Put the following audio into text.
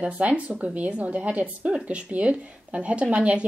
Das sein Zug gewesen und er hat jetzt Spirit gespielt, dann hätte man ja hier